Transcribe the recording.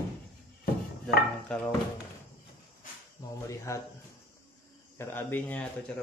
Dan kalau mau melihat RAB-nya atau cara